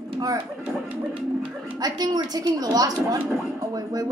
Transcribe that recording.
Alright. I think we're taking the last one. Oh, wait, wait, wait.